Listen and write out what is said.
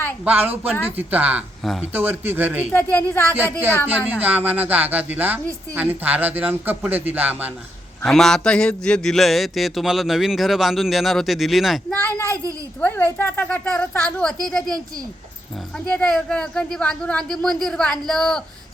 बाळू पंडित तिथं हा. तिथं वरती घर आहे. तिथं त्यांनी जागा दिली आम्हाला. त्यांनी आम्हाला जागा दिला निस्ती. आणि थारा दिला आणि कपडे दिला आम्हाला. हा, मग आता हे जे दिलंय ते तुम्हाला नवीन घरं बांधून देणार होते, दिली नाही? नाही, नाही दिली. वय वय तर आता गटार चालू होती तर त्यांची. आणि ते कंदी बांधून आणि ते मंदिर बांधलं.